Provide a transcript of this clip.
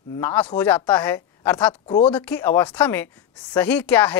नाश हो जाता है। अर्थात क्रोध की अवस्था में सही क्या है।